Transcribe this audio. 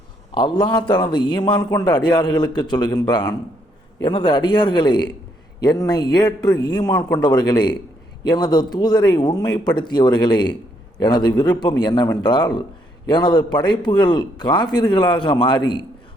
அல்லாஹ் தனது ஈமான் கொண்ட அடியார்களுக்கு சொல்கின்றான், எனது அடியார்களே, என்னை ஏற்று ஈமான் கொண்டவர்களே, எனது தூதரை உண்மைப்படுத்தியவர்களே, எனது விருப்பம் என்னவென்றால் எனது படைப்புகள் காஃபிர்களாக மாறி